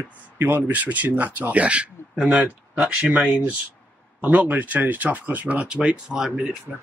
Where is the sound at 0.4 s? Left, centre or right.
Right; by 6.3 s centre.